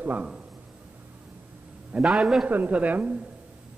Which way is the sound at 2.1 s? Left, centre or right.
Centre.